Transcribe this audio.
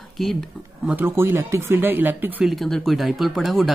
कि मतलब कोई इलेक्ट्रिक फील्ड है, इलेक्ट्रिक फील्ड के अंदर कोई डाइपोल पड़ा है, वो।